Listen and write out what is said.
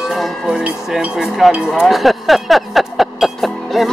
Som for eksempel Karl Johan.